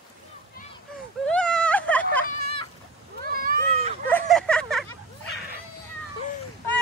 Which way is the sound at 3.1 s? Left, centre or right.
Right.